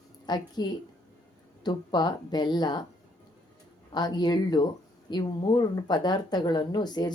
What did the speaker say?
ಅಕ್ಕಿ, ತುಪ್ಪ, ಬೆಲ್ಲ, ಎಳ್ಳು ಇವು ಮೂರು ಪದಾರ್ಥಗಳನ್ನು ಸೇರಿಸಿ.